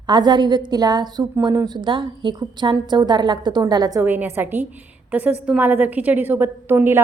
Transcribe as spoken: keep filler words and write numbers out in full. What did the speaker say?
आजारी व्यक्तीला सूप म्हणून सुद्धा हे खूप छान चवदार लागतं तोंडाला चव येण्यासाठी. तसंच तुम्हाला जर खिचडीसोबत तोंडीला.